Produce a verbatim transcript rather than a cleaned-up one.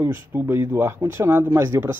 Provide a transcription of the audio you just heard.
Os tubos aí do ar-condicionado, mas deu para